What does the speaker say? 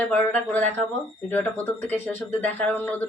পরোটাটা করে দেখাবো। ভিডিওটা প্রথম থেকে শেষ অবধি দেখার অনুরোধ।